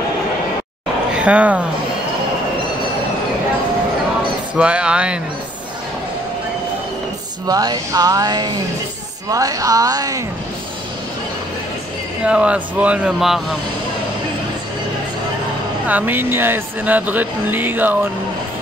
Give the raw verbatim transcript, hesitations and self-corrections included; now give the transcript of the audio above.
Ja. zwei eins. zwei eins. zwei eins. Ja, was wollen wir machen? Arminia ist in der dritten Liga und